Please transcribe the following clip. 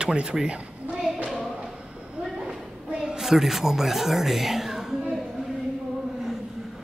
23. 34 by 30.